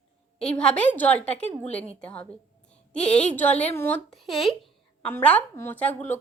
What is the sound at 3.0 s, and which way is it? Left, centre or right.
Speech, left.